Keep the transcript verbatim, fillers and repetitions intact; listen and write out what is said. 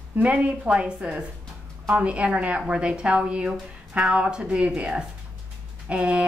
Many places on the internet where they tell you how to do this. And